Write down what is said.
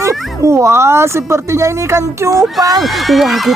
Wah, sepertinya ini ikan cupang. Wah,